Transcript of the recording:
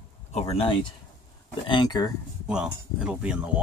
Overnight, the anchor, well, it'll be in the water.